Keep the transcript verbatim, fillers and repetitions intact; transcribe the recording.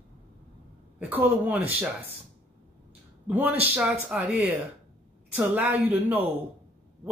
They call it warning shots. The warning shots are there to allow you to know.